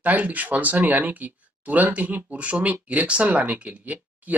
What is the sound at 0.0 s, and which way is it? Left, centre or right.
Speech, right.